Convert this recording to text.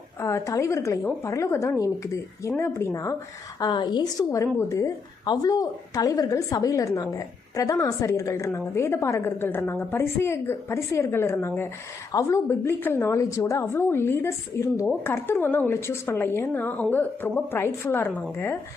தலைவர்களையும் பரலோகம் தான் நியமிக்குது. என்ன அப்படின்னா, இயேசு வரும்போது அவ்வளோ தலைவர்கள் சபையில் இருந்தாங்க, பிரதான ஆசாரியர்கள் இருந்தாங்க, வேத பாரகர்கள் இருந்தாங்க, பரிசேயர்கள் இருந்தாங்க. அவ்வளோ பிப்ளிக்கல் நாலேஜோட அவ்வளோ லீடர்ஸ் இருந்தும் கர்த்தர் வந்து அவங்கள சூஸ் பண்ணல. ஏன்னா அவங்க ரொம்ப ப்ரைட்ஃபுல்லாக இருந்தாங்க.